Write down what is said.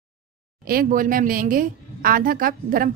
एक बोल में हम लेंगे आधा कप गरम।